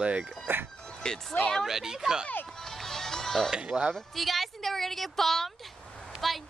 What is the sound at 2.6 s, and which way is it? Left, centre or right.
Music, centre.